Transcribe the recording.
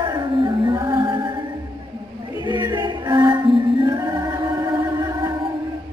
Naramdaman, pag-ibig at